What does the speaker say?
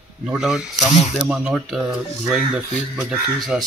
No doubt some of them are not growing the fields, but the fields are.